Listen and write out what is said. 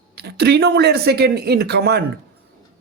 তৃণমূলের second in command.